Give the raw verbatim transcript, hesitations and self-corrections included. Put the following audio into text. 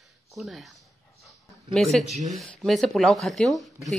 कौन आया? मैं से मैं से पुलाव खाती हूँ।